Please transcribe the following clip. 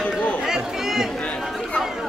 네.